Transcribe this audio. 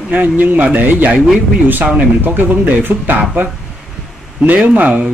Nhưng mà để giải quyết, ví dụ sau này mình có cái vấn đề phức tạp á, nếu mà